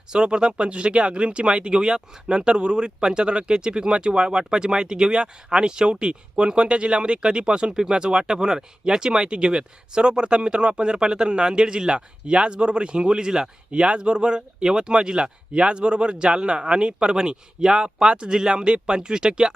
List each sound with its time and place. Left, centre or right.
0.1 s speech: right